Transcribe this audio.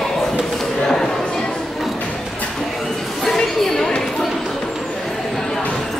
Is it making a noise?